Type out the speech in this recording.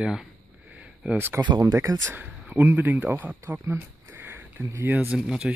Des Kofferraumdeckels unbedingt auch abtrocknen, denn hier sind natürlich